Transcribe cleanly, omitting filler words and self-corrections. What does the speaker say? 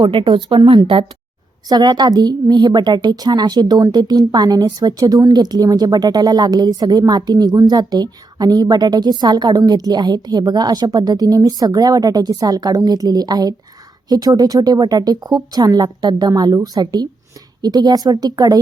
Potatoes पण म्हणतात. सगळ्यात आधी मी हे बटाटे छान असे 2 ते 3 पाण्याने स्वच्छ धुवून घेतली, म्हणजे बटाट्याला लागलेली सगळी माती निघून जाते आणि बटाट्याची साल काढून घेतली आहेत. हे बघा, अशा पद्धतीने मी सगळ्या बटाट्याची साल काढून घेतलेली आहेत. हे छोटे छोटे बटाटे खूप छान लागतात दम आलूसाठी. इथे गॅसवरती कढई.